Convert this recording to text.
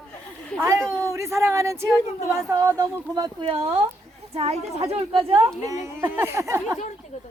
아유, 우리 사랑하는 채연님도 와서 너무 고맙고요. 자, 이제 자주 올 거죠? 네.